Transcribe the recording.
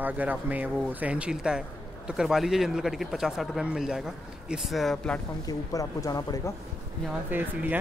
अगर आप में वो सहनशीलता है तो करवा लीजिए जनरल का टिकट, 50-60 रुपये में मिल जाएगा। इस प्लेटफॉर्म के ऊपर आपको जाना पड़ेगा, यहाँ से सीढ़ियाँ।